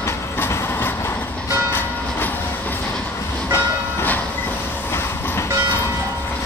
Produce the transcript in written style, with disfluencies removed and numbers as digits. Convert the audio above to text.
(no speech)